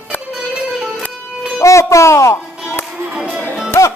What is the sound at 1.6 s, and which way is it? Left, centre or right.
Music, left.